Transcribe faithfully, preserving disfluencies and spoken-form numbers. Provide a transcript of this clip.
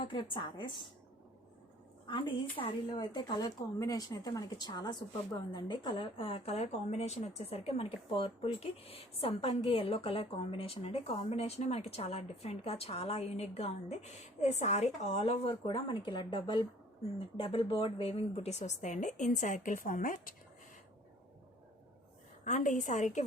Crepe saris. And ఈ శారీలో అయితే కలర్ కాంబినేషన్ అయితే మనకి చాలా సూపర్గా ఉందండి. Colour colour combination వచ్చేసరికి మనకి పర్పుల్కి సంపంగి yellow colour combination అండి. కాంబినేషన్ మనకి చాలా డిఫరెంట్గా, చాలా యూనిక్గా ఉంది. ఈ శారీ ఆల్ ఓవర్ కూడా మనకి ఇలా double double border weaving బుటీస్ వస్తాయండి in circle format. And ఈ శారీకి.